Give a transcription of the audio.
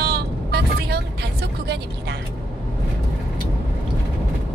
박스형 단속 구간입니다.